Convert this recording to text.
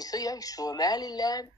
Yahay Somaliland.